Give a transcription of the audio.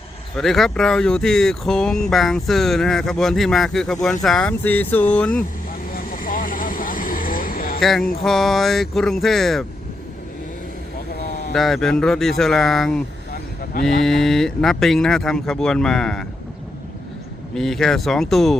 สวัสดีครับเราอยู่ที่โค้งบางซื่อนะฮะขบวนที่มาคือขบวน 340 แก่งคอยกรุงเทพ ได้เป็นรถดีเซลราง มีน้าปิงนะฮะทำขบวนมา มีแค่2ตู้